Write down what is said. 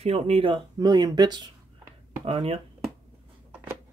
You don't need a million bits on you.